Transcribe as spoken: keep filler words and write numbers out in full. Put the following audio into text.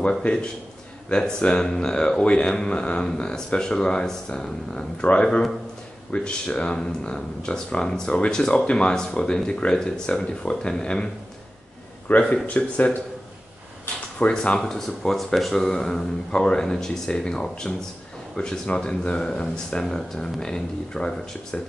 Webpage. That's an uh, O E M um, specialized um, um, driver which um, um, just runs, or which is optimized for the integrated seventy-four ten M graphic chipset, for example, to support special um, power energy saving options, which is not in the um, standard um, A M D driver chipset.